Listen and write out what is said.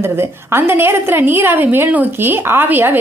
அந்த நேரத்துல நீராவி மேல் நோக்கி ஆவியா.